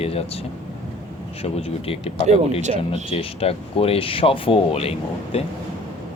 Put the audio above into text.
যাচ্ছে। সবুজ গুটি একটি পাকা গুটির জন্য চেষ্টা করে সফল এই মুহূর্তে।